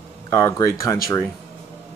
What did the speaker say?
Our great country.